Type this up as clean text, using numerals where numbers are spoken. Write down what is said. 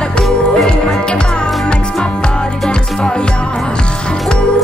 Ooh, makes my body dance for ya. Ooh.